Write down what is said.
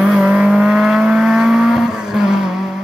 (no speech)